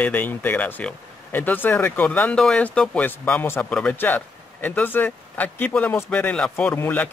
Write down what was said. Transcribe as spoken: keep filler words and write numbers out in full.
De integración. Entonces, recordando esto, pues vamos a aprovechar. Entonces, aquí podemos ver en la fórmula.